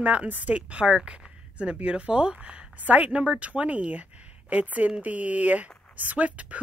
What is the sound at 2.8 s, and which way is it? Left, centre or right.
Speech, right.